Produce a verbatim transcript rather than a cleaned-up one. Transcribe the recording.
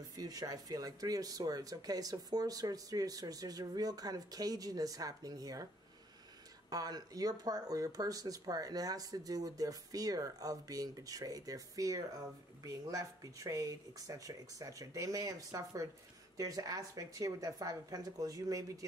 Future, I feel like Three of Swords. Okay, so Four of Swords, Three of Swords. There's a real kind of caginess happening here on your part or your person's part, and it has to do with their fear of being betrayed, their fear of being left, betrayed, et cetera, et cetera. They may have suffered. There's an aspect here with that Five of Pentacles. You may be dealing